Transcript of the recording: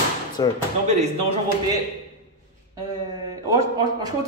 Certo. Então beleza, então eu já vou ter... Eu acho que eu vou